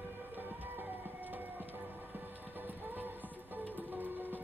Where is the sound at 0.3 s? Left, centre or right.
Right.